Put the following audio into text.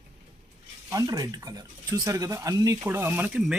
And red colour. చూసారు కదా, అన్నీ కూడా మనకి.